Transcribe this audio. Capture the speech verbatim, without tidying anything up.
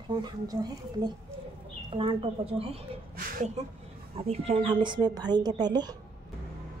Friend हम जो है अपने प्लांटों को जो है भरते हैं। अभी फ्रेंड हम इसमें भरेंगे पहले।